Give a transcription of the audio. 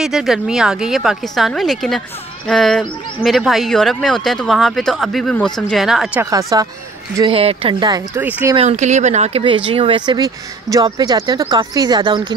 इधर गर्मी आ गई है पाकिस्तान में, लेकिन मेरे भाई यूरोप में होते हैं तो वहाँ पे तो अभी भी मौसम जो है ना अच्छा खासा जो है ठंडा है, तो इसलिए मैं उनके लिए बना के भेज रही हूँ। वैसे भी जॉब पे जाते हैं तो काफ़ी ज़्यादा उनकी।